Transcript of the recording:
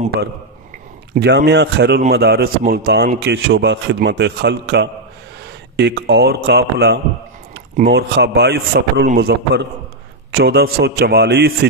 पर जामिया खैरुल मदारिस मुल्तान के शोबा खिदमत खल्क का एक और काफ़िला मोरखा 22 सफ़रुल मुज़फ़्फ़र 1444।